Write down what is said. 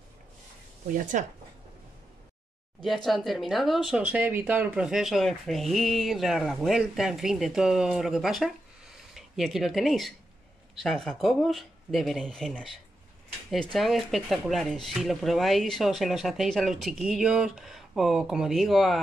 Pues ya está. Ya están terminados, os he evitado el proceso de freír, de dar la vuelta, en fin, de todo lo que pasa. Y aquí lo tenéis, San Jacobos de berenjenas. Están espectaculares. Si lo probáis o se los hacéis a los chiquillos o, como digo, a